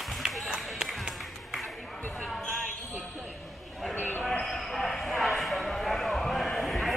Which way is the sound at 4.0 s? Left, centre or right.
Left.